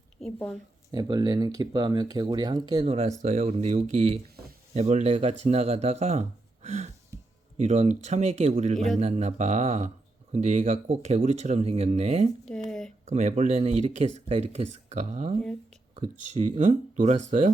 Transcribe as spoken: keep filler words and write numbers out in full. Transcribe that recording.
이 번. 애벌레는 기뻐하며 개구리 함께 놀았어요. 그런데 여기 애벌레가 지나가다가 이런 참외 개구리를 이런- 만났나 봐. 근데 얘가 꼭 개구리처럼 생겼네. 네. 그럼 애벌레는 이렇게 했을까, 이렇게 했을까? 이렇게. 그치, 응? 놀았어요?